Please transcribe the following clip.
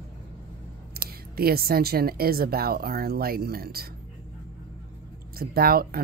The ascension is about our enlightenment. It's about